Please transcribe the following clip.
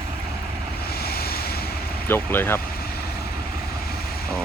ยกเลยครับ